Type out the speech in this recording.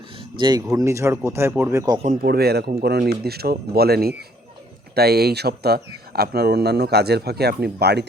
যে এই ঘূর্ণিঝড় কোথায় পড়বে, কখন পড়বে, এরকম কোনো নির্দিষ্ট বলেনি। তাই এই সপ্তাহ আপনার অন্যান্য কাজের ফাঁকে আপনি বাড়িতে।